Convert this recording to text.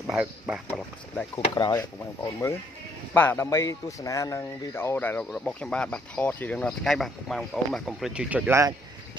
បើកបាទប្លុកដែកគូទក្រោយឲ្យពុកម៉ែបងប្អូនមើលបាទដើម្បីទស្សនានឹងវីដេអូដែលរបស់ខ្ញុំបាទថតជារៀងរាល់ថ្ងៃបាទពុកម៉ែបងប្អូនបាទកុំភ្លេចជួយចុច like។